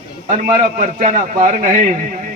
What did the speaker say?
અને મારા પરચાના પાર નહીં.